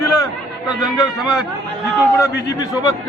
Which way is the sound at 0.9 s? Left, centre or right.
Centre.